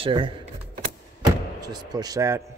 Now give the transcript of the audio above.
There, just push that.